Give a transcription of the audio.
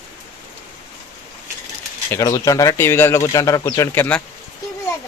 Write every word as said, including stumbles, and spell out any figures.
ఇక్కడ కూర్చుంటారా, టీవీ గదిలో కూర్చుంటారా? కూర్చోండి కింద.